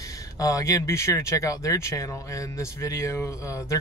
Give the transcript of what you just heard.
Again, be sure to check out their channel and this video. They're